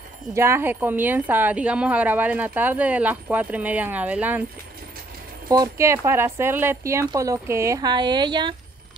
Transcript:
Ya se comienza, digamos, a grabar en la tarde de las 4:30 en adelante. ¿Por qué? Para hacerle tiempo lo que es a ella.